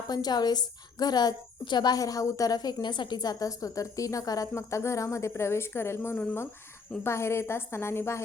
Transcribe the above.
आपण ज्यावेळेस घराच्या बाहेर हा उतारा फेकण्यासाठी जात असतो तर ती नकारात्मकता घरामध्ये प्रवेश करेल, म्हणून मग बाहेर येत असताना आणि बाहेर.